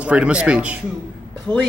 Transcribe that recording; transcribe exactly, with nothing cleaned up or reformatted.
Freedom of speech. To please.